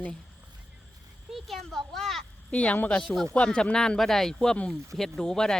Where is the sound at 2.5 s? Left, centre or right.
Left.